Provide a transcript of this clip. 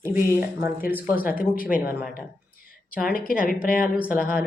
ఇవి మనం తెలుసుకోవాల్సిన అతి ముఖ్యమైనవి అనమాట. చాణక్యుని అభిప్రాయాలు, సలహాలు.